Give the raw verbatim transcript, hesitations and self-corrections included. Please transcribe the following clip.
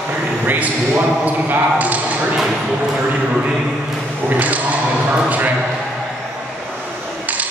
Here in race one, twenty-five, thirty, four thirty remaining over here on the carpet track.